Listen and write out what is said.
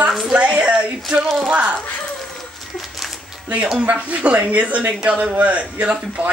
Last layer, you've done all that. Leah, unravelling isn't it gonna work? You'll have to buy.